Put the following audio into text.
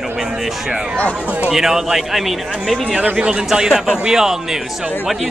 To win this show. You know, like, I mean, maybe the other people didn't tell you that, but we all knew. So what do you